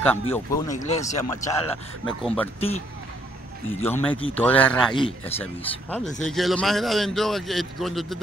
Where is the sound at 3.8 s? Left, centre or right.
Centre.